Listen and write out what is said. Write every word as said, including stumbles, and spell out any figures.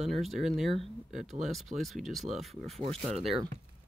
They're in there at the last place we just left. We were forced out of there.